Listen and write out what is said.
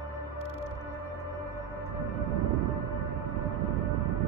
(no speech)